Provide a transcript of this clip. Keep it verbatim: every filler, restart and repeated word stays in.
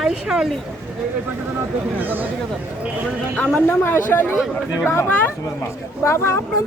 আয়শা আলী, আমার নাম আয়শা আলী। বাবা, বাবা আপনার।